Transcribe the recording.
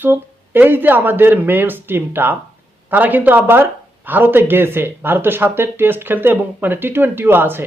তো এই যে আমাদের মেন্স টিমটা, তারা কিন্তু আবার ভারতে গিয়েছে, ভারতের সাথে টেস্ট খেলতে এবং মানে টি20ও আছে।